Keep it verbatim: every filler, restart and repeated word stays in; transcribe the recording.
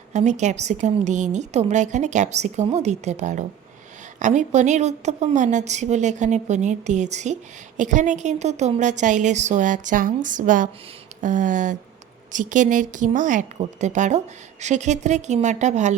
আমি ক্যাপসিকাম দিইনি, তোমরা এখানে ক্যাপসিকামও দিতে পারো। আমি পনির উত্তপম বানাচ্ছি বলে এখানে পনির দিয়েছি। এখানে কিন্তু তোমরা চাইলে সোয়া চাংস বা চিকেনের কিমা অ্যাড করতে পারো। সেক্ষেত্রে কিমাটা ভালো।